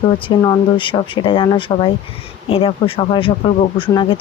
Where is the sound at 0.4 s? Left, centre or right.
Centre.